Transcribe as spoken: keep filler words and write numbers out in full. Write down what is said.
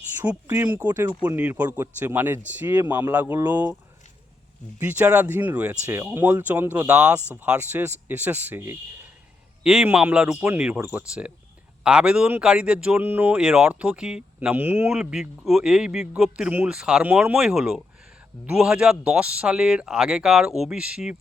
Supreme কোর্টের উপর নির্ভর করছে, মানে যে মামলাগুলো বিচারাধীন রয়েছে, অমলচন্দ্র দাস ভার্সেস এসএসসি, এই মামলার উপর নির্ভর করছে। আবেদনকারীদের জন্য এর অর্থ কী না, মূল বিজ্ঞ এই বিজ্ঞপ্তির মূল সারমর্মই হলো দু হাজার দশ সালের আগেকার ওবিসি।